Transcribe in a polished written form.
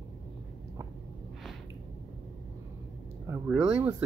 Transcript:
I really was